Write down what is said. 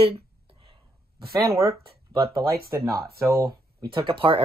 The fan worked, but the lights did not. So we took apart